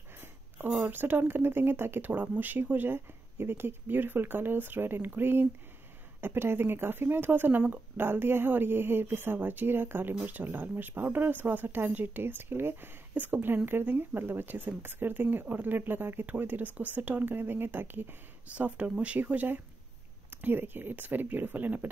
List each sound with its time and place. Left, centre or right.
0.7 s speech: right
18.5 s speech: right